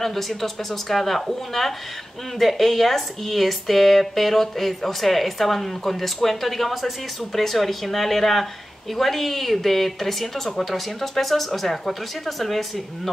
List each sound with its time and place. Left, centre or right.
0.0 s speech: centre